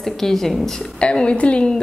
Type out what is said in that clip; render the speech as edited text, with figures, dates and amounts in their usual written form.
Aqui, gente, é muito lindo.